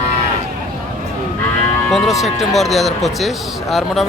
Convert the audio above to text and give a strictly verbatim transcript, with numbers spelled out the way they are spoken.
পনেরো সেপ্টেম্বর দুই হাজার পঁচিশ। আর মোটামুটি।